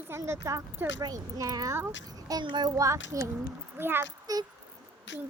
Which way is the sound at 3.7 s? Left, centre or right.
Right.